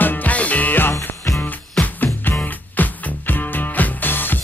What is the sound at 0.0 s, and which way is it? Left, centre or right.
Music, left.